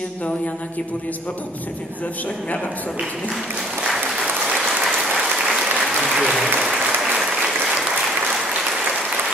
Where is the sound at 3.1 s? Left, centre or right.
Centre.